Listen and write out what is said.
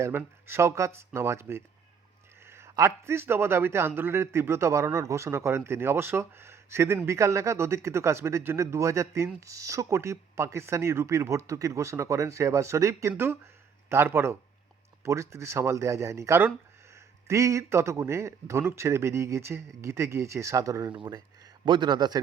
Chairman Shaukat Nawaz Mir. 38 দফা দাবিতে আন্দোলনের তীব্রতা বাড়ানোর ঘোষণা করেন তিনি। অবশ্য সেদিন বিকাল নাগাদ অধিকৃত কাশ্মীরের জন্য 2300 কোটি পাকিস্তানি রুপির ভর্তুকির ঘোষণা করেন শেহবাজ শরীফ। কিন্তু তারপরেও পরিস্থিতি সামাল দেওয়া যায়নি, কারণ তীর ততক্ষণে ধনুক ছেড়ে বেরিয়ে গিয়েছে, গিতে গিয়েছে সাধারণের মনে। বৈদ্যনাথ দাসের।